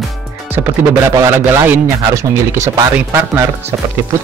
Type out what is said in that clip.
Seperti beberapa olahraga lain yang harus memiliki sparring partner seperti.